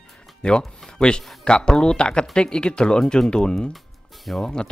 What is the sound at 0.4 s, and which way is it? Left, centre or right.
Speech, left.